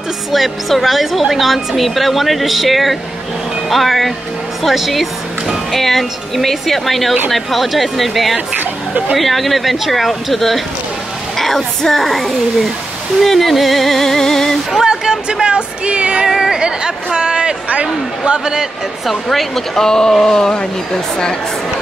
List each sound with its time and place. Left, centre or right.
0.3 s a woman's voice: centre
14.8 s a sound: centre
15.4 s female singing: right
16.3 s a sound: centre
16.5 s speech: right
19.2 s speech: centre